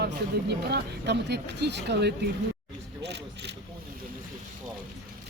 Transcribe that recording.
До Дніпра, там от як птічка летить. Київській області Петунін Денис Вячеславович.